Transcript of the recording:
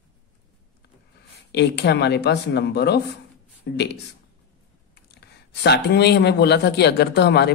एक है हमारे पास number of days. Starting में ही हमें बोला था कि अगर तो हमारे